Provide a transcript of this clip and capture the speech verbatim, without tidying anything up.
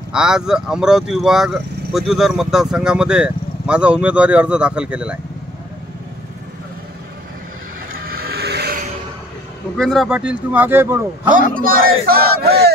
आज अमरावती विभाग पदवीधर मतदारसंघामध्ये माझा उमेदवारी अर्ज दाखल केलेला आहे. भूपेंद्र पाटील, तुम आगे बढ़ो, हम तुम्हारे साथ हैं.